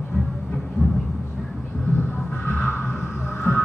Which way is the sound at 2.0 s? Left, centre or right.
Left.